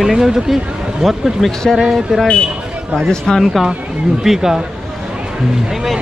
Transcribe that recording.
मिलेंगे जो कि बहुत कुछ मिक्सचर है तेरा राजस्थान का, यूपी का।